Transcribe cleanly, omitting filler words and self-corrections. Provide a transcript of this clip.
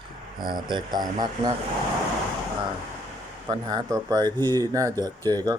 แตกต่างมากนัก ปัญหาต่อไปที่น่าจะเจอก็